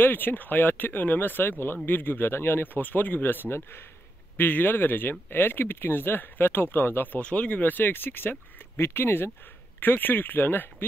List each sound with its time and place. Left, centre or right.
0.0 s speech: left
4.4 s speech: left
7.2 s speech: left